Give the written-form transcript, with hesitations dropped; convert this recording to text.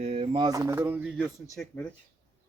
Malzemeler, onun videosunu çekmedik.